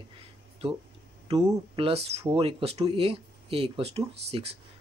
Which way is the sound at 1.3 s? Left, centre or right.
Right.